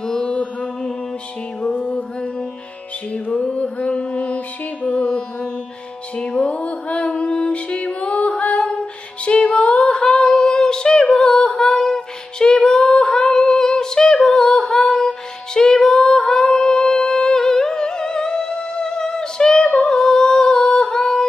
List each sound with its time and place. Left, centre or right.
0.0 s mantra: centre
1.6 s music: left
3.8 s mantra: left
5.0 s carnatic music: left
6.4 s music: left
10.4 s humming: centre
11.2 s female singing: centre
12.6 s singing: left
14.5 s music: centre
16.1 s humming: centre
20.7 s yodeling: centre